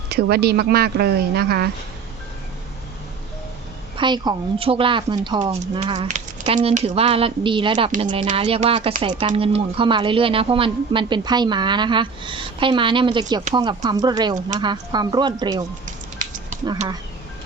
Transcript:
ถือว่าดีมากๆเลยนะคะ ไพ่ของโชคลาภเงินทองนะคะ การเงินถือว่าดีระดับหนึ่งเลยนะ เรียกว่ากระแสการเงินหมุนเข้ามาเรื่อยๆนะ เพราะมันเป็นไพ่ม้านะคะ ไพ่ม้าเนี่ยมันจะเกี่ยวข้องกับความรวดเร็วนะคะ ความรวดเร็ว นะคะ